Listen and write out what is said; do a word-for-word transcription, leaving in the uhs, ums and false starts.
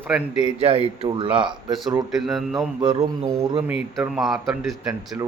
Frontage ആയിട്ടുള്ള, bus റൂട്ടിൽ നിന്നും വെറും നൂറ് മീറ്റർ മാത്രം ഡിസ്റ്റൻസിൽ.